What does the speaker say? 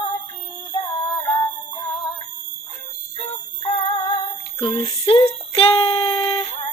Ku suka.